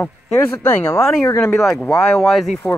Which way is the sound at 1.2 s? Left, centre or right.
Left.